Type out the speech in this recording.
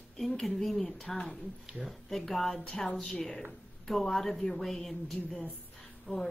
inconvenient time that God tells you, go out of your way and do this, or